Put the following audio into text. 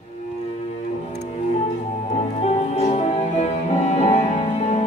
(no speech)